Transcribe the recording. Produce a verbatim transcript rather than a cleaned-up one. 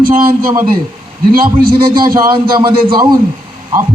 शाळांच्या मध्ये, जिल्हा परिषदेच्या शाळांच्या मध्ये जाऊन.